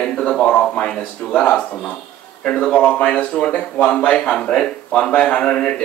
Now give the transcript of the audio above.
10 to the power of -2గా రాస్తున్నాం. 10 to the power of -2 అంటే 1 by 100, 1 by 100 అంటే.